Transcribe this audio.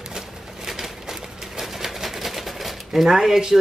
And I actually